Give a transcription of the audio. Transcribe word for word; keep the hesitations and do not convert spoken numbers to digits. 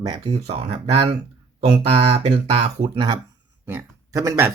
แบบที่สิบสองครับ ด้านตรงตาเป็นตาคุดนะครับ เนี่ย ถ้าเป็นแบบ